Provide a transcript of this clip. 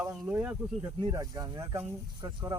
লইয়া কচু খেত নি রাখ, আমি আর কাম কাজ করা।